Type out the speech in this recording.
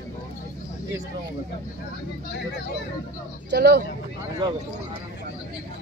चलो।